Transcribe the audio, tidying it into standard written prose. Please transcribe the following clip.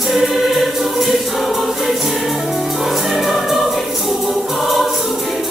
是主你手我最前，我虽然都贫苦，靠主。